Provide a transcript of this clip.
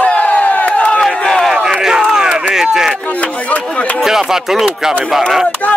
Rete, rete, rete. Che l'ha fatto Luca, mi pare?